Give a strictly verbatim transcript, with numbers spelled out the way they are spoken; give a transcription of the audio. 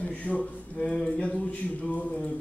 Що е, я долучив до е,